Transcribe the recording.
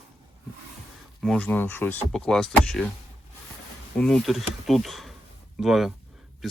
Можна щось покласти ще внутрь. Тут два.